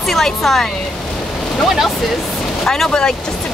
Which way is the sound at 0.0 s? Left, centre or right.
Centre.